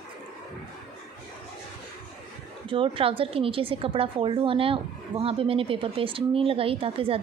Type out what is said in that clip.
जो ट्राउज़र के नीचे से कपड़ा फोल्ड होना है वहाँ पे मैंने पेपर पेस्टिंग नहीं लगाई ताकि ज़्यादा।